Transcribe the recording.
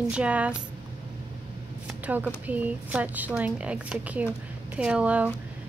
Jazz, Togepi, Fletchling, Exeggcute, Taillow,